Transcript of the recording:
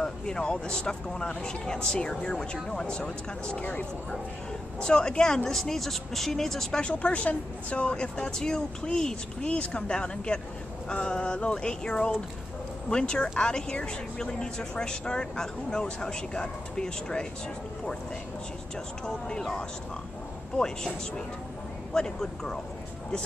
You know, all this stuff going on and she can't see or hear what you're doing, so it's kind of scary for her. So again, she needs a special person. So if that's you, please, please come down and get a little 8-year-old Winter out of here. She really needs a fresh start. Who knows how she got to be a stray. She's a poor thing. She's just totally lost, huh? Boy, is she sweet. What a good girl. This